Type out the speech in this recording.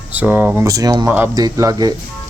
So kung gusto niyo ma-update lagi.